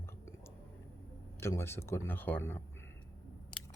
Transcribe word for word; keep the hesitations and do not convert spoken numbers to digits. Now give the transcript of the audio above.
จังหวัดสกลนครครับ